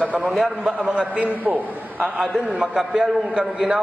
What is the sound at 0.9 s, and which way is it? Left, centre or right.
Speech, right.